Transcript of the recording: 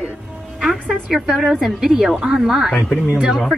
Access your photos and video online. Tá imprimindo já.